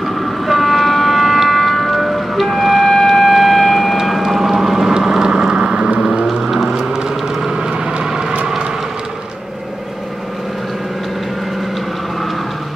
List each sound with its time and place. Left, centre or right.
0.0 s train: centre
3.9 s vehicle: centre; by 5.9 s right
6.4 s a sound: centre
7.8 s vehicle: centre